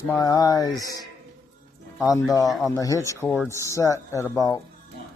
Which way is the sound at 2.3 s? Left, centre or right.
Centre.